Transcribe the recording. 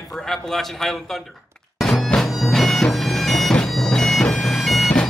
For Appalachian Highland Thunder.